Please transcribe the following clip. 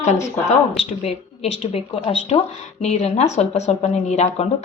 ಕಲಿಸ್ಕೊತಾ ಹೋಗಿ. ಎಷ್ಟು ಬೇಕು ಅಷ್ಟು ನೀರನ್ನು ಸ್ವಲ್ಪ ಸ್ವಲ್ಪನೇ ನೀರು ಹಾಕ್ಕೊಂಡು.